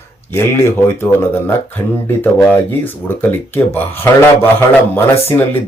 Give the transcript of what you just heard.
ಎಲ್ಲಿ ಹೋಯ್ತು ಅನ್ನೋದನ್ನ ಖಂಡಿತವಾಗಿ ಹುಡುಕಲಿಕ್ಕೆ ಬಹಳ ಬಹಳ ಮನಸ್ಸಿನಲ್ಲಿ.